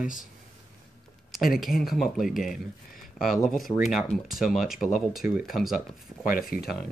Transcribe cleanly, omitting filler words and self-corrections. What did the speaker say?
And it can come up late game. Level 3, not so much, but level 2, it comes up quite a few times.